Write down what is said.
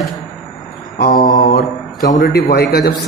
और community Y का जब।